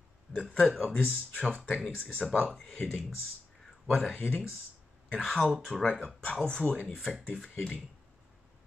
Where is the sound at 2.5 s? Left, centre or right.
Centre.